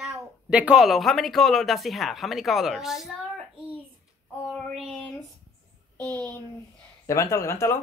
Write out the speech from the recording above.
The color. How many colors does it have? How many colors? Color is orange and Levántalo, levántalo.